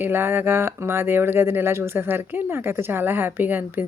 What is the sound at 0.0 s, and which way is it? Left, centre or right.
Speech, right.